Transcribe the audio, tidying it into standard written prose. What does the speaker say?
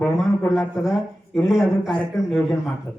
ಬಹುಮಾನ ಕೊಡ್ಲಾಗ್ತದ. ಇಲ್ಲಿ ಅದ್ರ ಕಾರ್ಯಕ್ರಮ ನಿಯೋಜನೆ ಮಾಡ್ತದೆ.